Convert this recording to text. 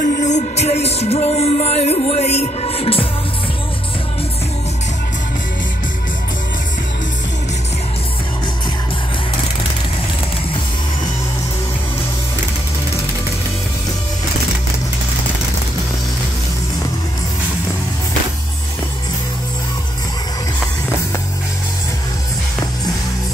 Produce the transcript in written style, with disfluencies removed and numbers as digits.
New place, roll my way.